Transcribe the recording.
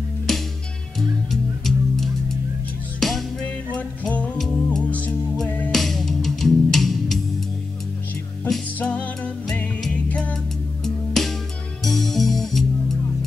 She's wondering what clothes to wear. She puts on her makeup.